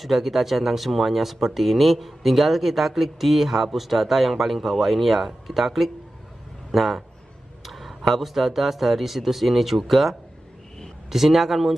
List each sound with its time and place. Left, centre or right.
0.0 s a man's voice: centre
7.6 s a sound: centre
8.1 s speech: centre